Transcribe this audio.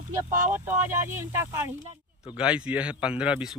ये पाओ तो आज आज इंटा काढ़ी। तो गाइस ये है 15-20।